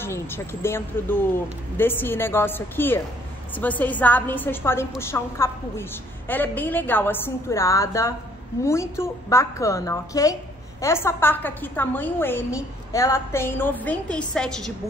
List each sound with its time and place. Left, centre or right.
0.0 s a woman's voice: centre